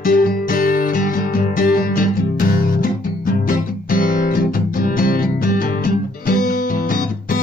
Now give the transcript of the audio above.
(no speech)